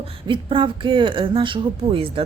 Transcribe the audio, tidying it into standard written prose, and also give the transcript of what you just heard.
відправки нашого поїзда.